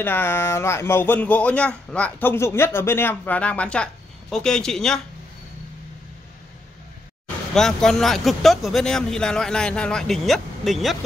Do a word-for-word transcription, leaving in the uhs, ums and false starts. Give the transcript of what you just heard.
Là loại màu vân gỗ nhá, loại thông dụng nhất ở bên em và đang bán chạy. Ok anh chị nhá. Và còn loại cực tốt của bên em thì là loại này, là loại đỉnh nhất, đỉnh nhất.